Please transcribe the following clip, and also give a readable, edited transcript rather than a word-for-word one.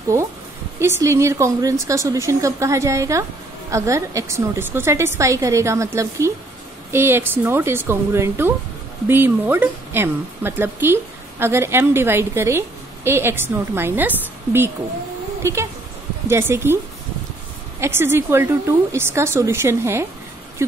को इस linear congruence का सॉल्यूशन कब कहा जाएगा? अगर x note इसको सेटिस्फाई करेगा, मतलब कि a x naught is congruent to b mod m, मतलब कि अगर m divide करे a x naught minus b को, ठीक है। जैसे कि x is equal to 2 इसका सॉल्यूशन है।